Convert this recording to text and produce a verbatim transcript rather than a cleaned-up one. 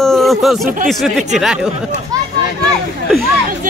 सुत्ती सुत्ती छिरायो।